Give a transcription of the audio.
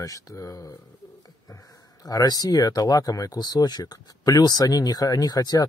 Значит, а Россия — это лакомый кусочек. Плюс они хотят.